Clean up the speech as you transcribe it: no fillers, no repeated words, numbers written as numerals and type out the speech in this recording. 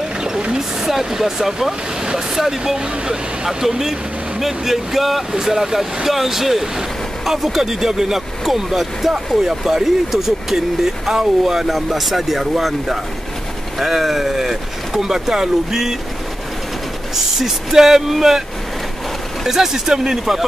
Misato basavant basali bombe atomique, mais dégâts ezalaka danger. Avocat du diable na combattant oyo ya Paris, tozokende awa na ambassade ya Rwanda. Combattant alobi système eza système nini, papa?